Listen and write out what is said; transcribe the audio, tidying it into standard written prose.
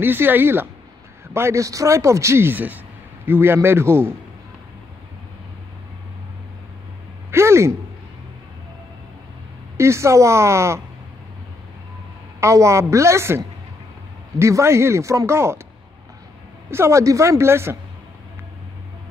He's a healer. By the stripe of Jesus, you were made whole. Healing is our blessing. Divine healing from God. It's our divine blessing.